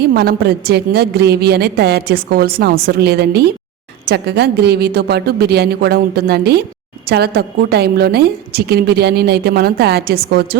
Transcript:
మనం ప్రత్యేకంగా గ్రేవీ అనేది తయారు చేసుకోవాల్సిన అవసరం లేదండి. చక్కగా గ్రేవీతో పాటు బిర్యానీ కూడా ఉంటుందండి. చాలా తక్కువ టైంలోనే చికెన్ బిర్యానీని అయితే మనం తయారు చేసుకోవచ్చు.